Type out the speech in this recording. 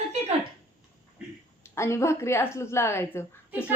तिखट. आणि भाकरी असलंच लागायचं.